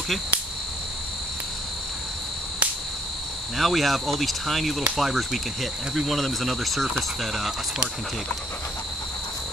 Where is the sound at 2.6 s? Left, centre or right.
Right.